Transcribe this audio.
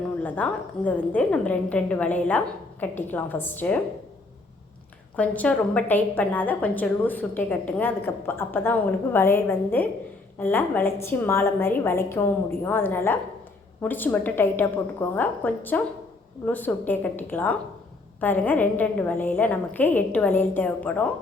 நூலில் தான் இந்த வந்து நம்ம ரெண்டு ரெண்டு வளையலாக கட்டிக்கலாம். ஃபஸ்ட்டு கொஞ்சம் ரொம்ப டைட் பண்ணாத, கொஞ்சம் லூஸ் விட்டே கட்டுங்க. அப்போ தான் உங்களுக்கு வளையல் வந்து நல்லா வளைச்சி மாலை மாதிரி வளைக்கவும் முடியும். அதனால் முடிச்சு மட்டும் டைட்டாக போட்டுக்கோங்க. கொஞ்சம் லூஸ் விட்டே கட்டிக்கலாம். பாருங்கள், ரெண்டு ரெண்டு வளையல நமக்கு 8 வளையல் தேவைப்படும்.